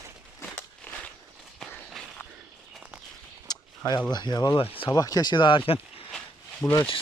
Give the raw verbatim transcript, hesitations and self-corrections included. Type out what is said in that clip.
Hay Allah ya, vallahi sabah keşke daha erken buralara çıksaydık.